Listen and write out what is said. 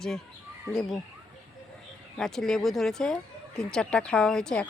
যে লেবু, গাছে লেবু ধরেছে, 3-4টা খাওয়া হয়েছে।